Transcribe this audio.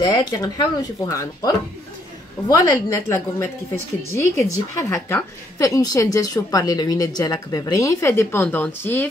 اللي غنحاولوا نشوفوها عن قرب. Voilà البنات la gourmette كيفاش كتجي بحال هكا، فيها une chaîne ديال Chopard اللي العوينات ديالها كبيبرين، فيها des pendentifs.